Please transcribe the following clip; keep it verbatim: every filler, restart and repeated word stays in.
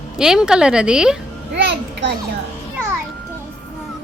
ఏం కలర్ అది? Red colour.